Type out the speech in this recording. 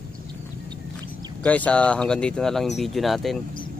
Guys, hanggang dito na lang yung video natin.